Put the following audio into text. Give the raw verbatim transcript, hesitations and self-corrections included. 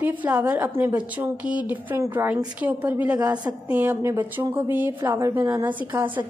ये फ्लावर अपने बच्चों की डिफरेंट ड्राइंग्स के ऊपर भी लगा सकते हैं, अपने बच्चों को भी ये फ्लावर बनाना सिखा सकते।